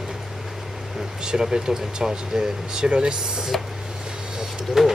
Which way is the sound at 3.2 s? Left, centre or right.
Right.